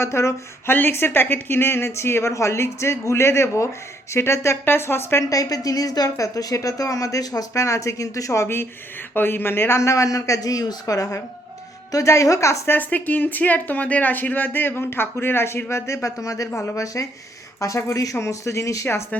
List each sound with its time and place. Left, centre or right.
0.0 s speech: left
0.7 s a woman's voice: left
4.6 s a woman's voice: left
5.3 s speech: left
9.1 s speech: left
12.0 s speech: left
12.6 s a woman's voice: left
15.7 s speech: left
17.6 s speech: left